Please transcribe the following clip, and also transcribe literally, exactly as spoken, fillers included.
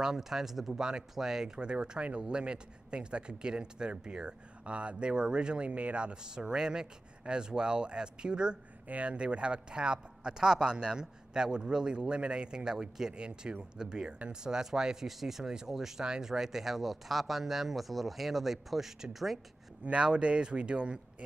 Around the times of the bubonic plague, where they were trying to limit things that could get into their beer. Uh, they were originally made out of ceramic as well as pewter, and they would have a tap, a top on them that would really limit anything that would get into the beer. And so that's why if you see some of these older steins, right, they have a little top on them with a little handle they push to drink. Nowadays, we do them.